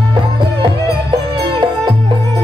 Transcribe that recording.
Ati.